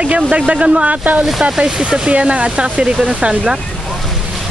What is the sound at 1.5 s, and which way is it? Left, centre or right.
Speech, centre.